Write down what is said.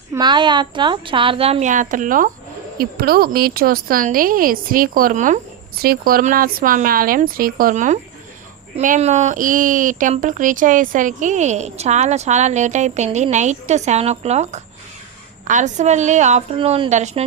మా యాత్ర చార్ధామ్ యాత్రలో ఇప్పుడు మీరు చూస్తుంది శ్రీకూర్మం, శ్రీ కూర్మనాథ స్వామి ఆలయం శ్రీకూర్మం. మేము ఈ టెంపుల్కి రీచ్ అయ్యేసరికి చాలా చాలా లేట్ అయిపోయింది. Night 7 o'clock. Arasavalli afternoon దర్శనం.